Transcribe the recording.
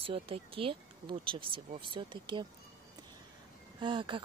Все-таки, лучше всего все-таки, как